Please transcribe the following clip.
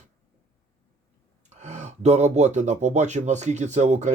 До Роботина. Побачимо, наскільки це в Україні.